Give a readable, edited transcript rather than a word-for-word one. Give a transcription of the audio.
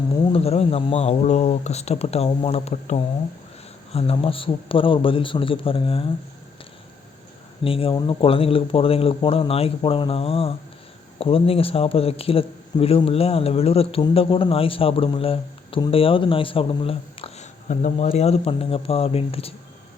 3 தடவை இந்த அம்மா அவ்வளோ கஷ்டப்பட்டு அவமானப்பட்டும் அந்த அம்மா சூப்பராக ஒரு பதில் சொன்னிச்சு பாருங்கள். நீங்கள் ஒன்றும் குழந்தைங்களுக்கு போடுறது எங்களுக்கு போட நாய்க்கு போட வேணாம், குழந்தைங்க சாப்பிட்ற கீழே விழுவுமில்ல, அந்த விழுகிற துண்டை கூட நாய் சாப்பிடும்ல, துண்டையாவது நாய் சாப்பிடும்ல, அந்த மாதிரியாவது பண்ணுங்கப்பா அப்படின்ட்டுச்சு.